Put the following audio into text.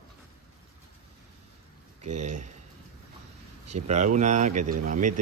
Que siempre hay alguna que tiene más.